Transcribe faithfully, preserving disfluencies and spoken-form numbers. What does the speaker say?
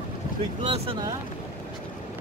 Kıydılar sana ha.